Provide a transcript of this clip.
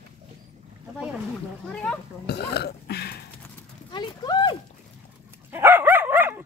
Abayo. Mari oh. Alikoy.